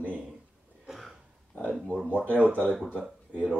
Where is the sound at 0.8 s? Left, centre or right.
Centre.